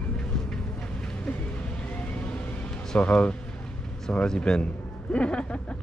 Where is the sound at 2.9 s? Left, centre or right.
Left.